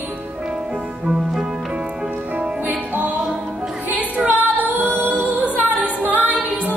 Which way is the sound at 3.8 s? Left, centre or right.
Right.